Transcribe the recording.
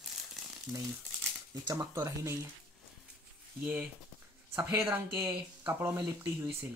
नहीं, ये चमक तो रही नहीं है। ये सफ़ेद रंग के कपड़ों में लिपटी हुई सिल्क।